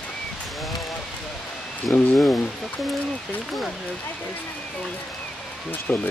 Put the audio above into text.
Zoom, zoom. How come there's no things on our heads? They're still.